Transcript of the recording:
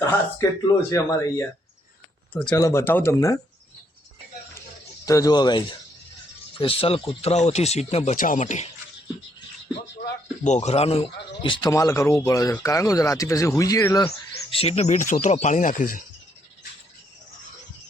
ત્રાસ કેટલો છે અમારે અહીંયા. તો ચલો બતાવું તમને. તો જુઓ ગાઈઝ, સ્પેશિયલ કૂતરાઓથી સીટને બચાવવા માટે બોઘરાનું ઇસ્તેમાલ કરવું પડે છે, કારણ કે રાતે પછી હુઈ જઈએ એટલે સીટને બીટ સોતરો પાણી નાખે છે.